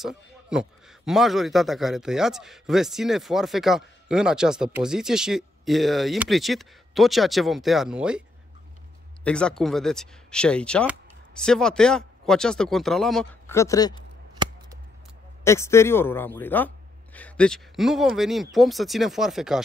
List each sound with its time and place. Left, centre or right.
0.0 s a man's voice: centre
9.2 s a man's voice: centre
15.4 s a man's voice: centre